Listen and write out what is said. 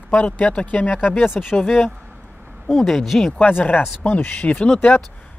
Para o teto aqui a minha cabeça, deixa eu ver. Um dedinho quase raspando o chifre no teto.